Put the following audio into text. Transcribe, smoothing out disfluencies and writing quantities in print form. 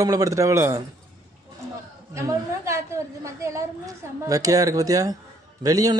ரூம்ல படுத்துட்டாவளோ? ஆமா, நம்ம ரூம்ல காத்து வருது, மத்த எல்லாருமே செம்ம வெக்கையா இருக்கு பாத்தியா? வெளியே.